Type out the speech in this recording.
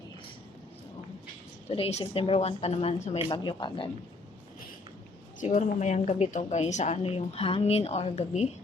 So, today is September 1 pa naman, so may bagyo kagad. Siguro mamayang gabi to guys, sa ano yung hangin or gabi.